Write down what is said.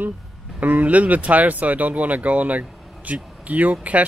I'm a little bit tired, so I don't want to go on a geocache.